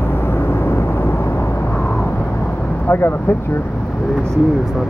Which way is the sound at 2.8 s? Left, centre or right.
Left.